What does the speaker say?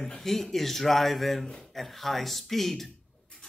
He is driving at high speed.